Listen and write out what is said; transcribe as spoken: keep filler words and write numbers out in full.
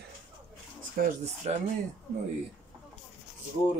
С каждой стороны, ну и с горы.